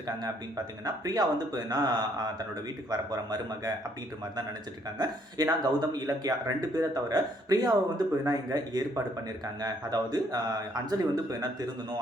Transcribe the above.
இருக்காங்க அப்படின்னு பார்த்தீங்கன்னா, பிரியா வந்து இப்போ தன்னோட வீட்டுக்கு வரப்போகிற மருமக அப்படின்ற மாதிரி தான் நினைச்சிட்டு இருக்காங்க. ஏன்னா கௌதம், இலக்கியா 2 பேரை தவிர பிரியாவை வந்து இப்போ இங்கே ஏற்பாடு பண்ணியிருக்காங்க. அதாவது அஞ்சலி வந்து இப்போ திருந்தணும்.